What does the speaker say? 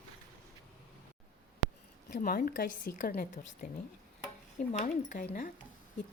ಈಗ ಮಾವಿನಕಾಯಿ ಸೀಕರಣೆ ತೋರಿಸ್ತೀನಿ. ಈ ಮಾವಿನಕಾಯಿನ ಈ